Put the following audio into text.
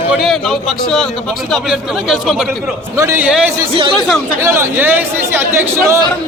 ಕೊಡಿ, ನಾವು ಪಕ್ಷದ ಅಭ್ಯರ್ಥಿನ ಗೆಲ್ಸ್ಕೊಂಡ್ ಬರ್ತೀವಿ. ನೋಡಿ, ಎಐಸಿಸಿ ಅಧ್ಯಕ್ಷರು.